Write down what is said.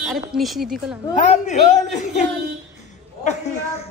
अरे निशी दीदी को लाना। हैप्पी होली।